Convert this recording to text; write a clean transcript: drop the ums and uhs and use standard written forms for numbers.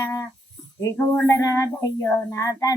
ఇక ఉండరాదయ్యో నా.